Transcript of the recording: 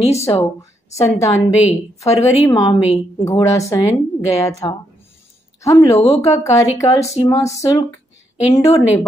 1997 फरवरी माह में घोड़ासहन गया था। हम लोगों का कार्यकाल सीमा शुल्क इंडो।